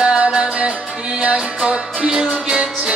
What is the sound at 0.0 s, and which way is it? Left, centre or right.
Music, centre.